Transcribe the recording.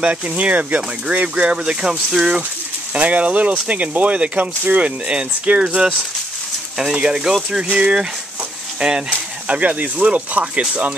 Back in here, I've got my Gravegrabber that comes through, and I got a little stinking boy that comes through and scares us. And then you got to go through here, and I've got these little pockets on